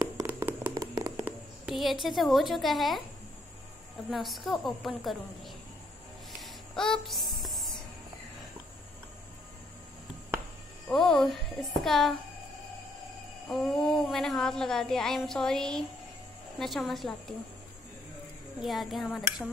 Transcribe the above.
तो ये अच्छे से हो चुका है। अब मैं उसको ओपन करूँगी। उप्स, ओ इसका, ओ मैंने हाथ लगा दिया, I am sorry. मैं चम्मच लाती हूँ। ये आ गया हमारा चम्मच।